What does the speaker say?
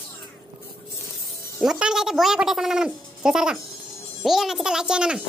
మొత్తానికి అయితే బోయా కొట్టేస్తామన్నా మనం. చూసారుగా, వీడియో నచ్చితే లైక్ చేయండి అన్న.